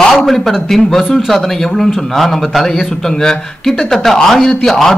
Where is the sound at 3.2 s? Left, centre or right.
Centre.